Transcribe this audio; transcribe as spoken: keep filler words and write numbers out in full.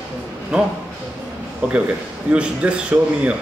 No? Okay, okay. You just show me.